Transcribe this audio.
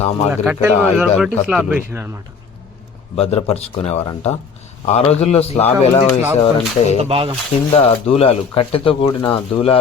సామాగ్రి ఇక్కడ ఆయుధాలు, కత్తులు భద్రపరుచుకునేవారంట. ఆ రోజుల్లో స్లాబ్ ఎలా వేసేవారంటే కింద దూలాలు, కట్టెతో కూడిన దూలాలు.